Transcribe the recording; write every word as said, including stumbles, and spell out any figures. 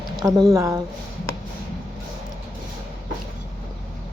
I'm in love.